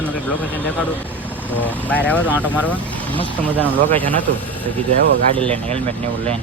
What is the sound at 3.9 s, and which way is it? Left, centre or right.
Speech, centre.